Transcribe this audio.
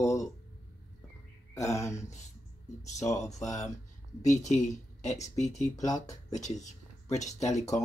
Sort of BT XBT plug, which is British Telecom.